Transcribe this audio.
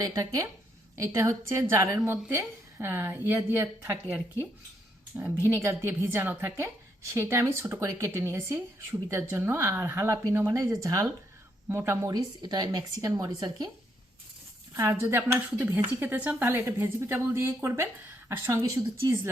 এটা হচ্ছে জারের মধ্যে ইয়া দিয়ে থাকে আর কি, ভিনেগার দিয়ে ভিজানো থাকে, সেটা আমি ছোট করে কেটে নিয়েছি সুবিধার জন্য। আর হালাপিনো মানে এই যে ঝাল মোটা মরিচ, এটা মেক্সিকান মরিচ আর কি। আর যদি আপনারা শুধু ভেজি খেতে চান তাহলে এটা ভেজিটেবল দিয়েই করবেন, আর সঙ্গে শুধু চিজ।